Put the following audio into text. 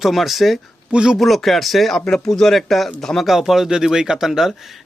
প্রথম আসছে, পুজো উপলক্ষে আসছে। আপনারা পুজোর একটা ধামাকা অফার দিয়ে দিব এই কাতানটার।